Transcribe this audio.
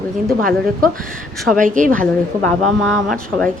কিন্তু ভালো রেখো, সবাইকেই ভালো রেখো, বাবা মা আমার সবাইকে।